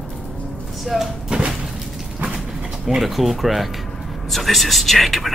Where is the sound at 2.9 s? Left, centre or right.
Centre.